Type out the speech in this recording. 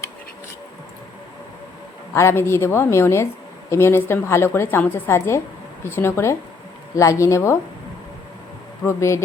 আর আমি দিয়ে দেবো মেয়োনিজ। এই মেয়োনিজটা আমি ভালো করে চামচের সাহায্যে পিছনে করে লাগিয়ে নেব পুরো ব্রেডে।